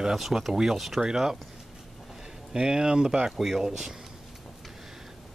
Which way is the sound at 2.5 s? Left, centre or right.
Centre.